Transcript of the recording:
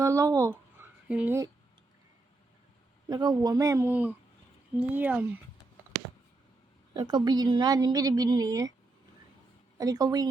โล่อย่างนี้ แล้วก็หัวแม่มู เยี่ยม แล้วก็บินนะอันนี้ไม่ได้บินหนี อันนี้ก็วิ่ง